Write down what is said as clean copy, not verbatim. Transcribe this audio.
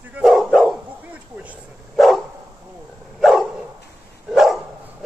Бухнуть хочется. Вот.